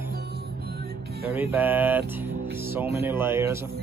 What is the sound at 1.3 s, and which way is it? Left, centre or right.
Speech, centre.